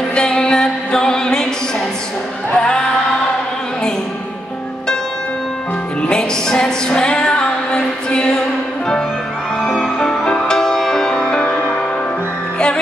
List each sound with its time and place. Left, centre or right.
0.1 s music: centre
2.5 s music: centre
6.0 s music: centre
10.0 s music: centre